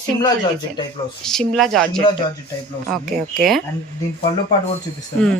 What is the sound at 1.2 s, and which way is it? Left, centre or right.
Speech, centre.